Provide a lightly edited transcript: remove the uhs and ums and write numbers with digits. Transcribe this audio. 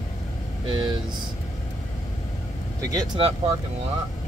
is to get to that parking lot,